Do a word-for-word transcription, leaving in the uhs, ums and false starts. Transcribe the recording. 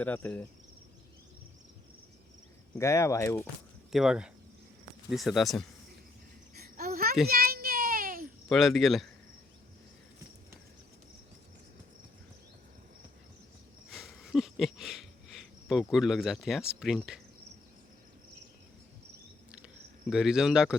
राहत गया भाई वो. ते बघा, दिसत असेल. अब हम ते- जाएंगे. पळत गेलं. पाहू कुठं जाते. हा स्प्रिंट घरी जाऊन दाखव.